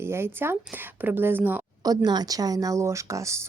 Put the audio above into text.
Яйця, приблизно 1 чайна ложка.